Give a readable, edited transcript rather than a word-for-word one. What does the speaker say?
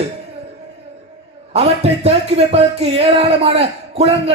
அவற்றை தேக்கி வைப்பதற்கு ஏராளமான குளங்கள்.